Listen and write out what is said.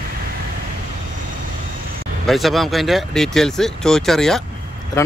Guys, അപ്പോൾ നമുക്കതിന്റെ details ചോദിച്ചറിയാം.